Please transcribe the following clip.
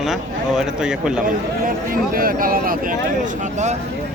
না? ও, এটা তো ইয়ে করলাম। তিনটে কালার আছে, একটা হলো সাদা।